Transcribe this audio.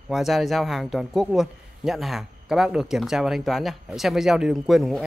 Ngoài ra thì giao hàng toàn quốc luôn, nhận hàng các bác được kiểm tra và thanh toán nhá. Hãy xem video thì đừng quên ủng hộ.